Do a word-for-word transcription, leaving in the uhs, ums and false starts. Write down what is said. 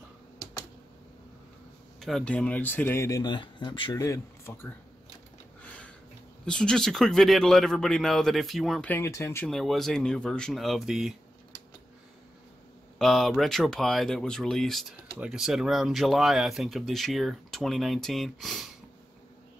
God damn it, I just hit A, didn't I? I sure did. Fucker. This was just a quick video to let everybody know that if you weren't paying attention, there was a new version of the uh, RetroPie that was released, like I said, around July, I think, of this year, twenty nineteen.